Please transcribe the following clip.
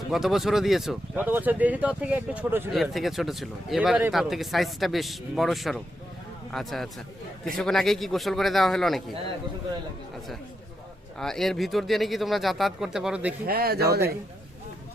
গত বছরও দিয়েছো? গত বছর দিয়েছি, তার থেকে একটু ছোট ছিল। এর থেকে ছোট ছিল, এবার তার থেকে সাইজটা বেশ বড় সড়ো। আচ্ছা আচ্ছা, কিছুক্ষণ আগেই কি গোসল করে দেওয়া হলো নাকি? হ্যাঁ, গোসল করে লাগবে। আচ্ছা, এর ভিতর দিয়ে নাকি তোমরা যাতায়াত করতে পারো? দেখি। যাও হ্যাঁ, যাওয়া যায়। দেখি।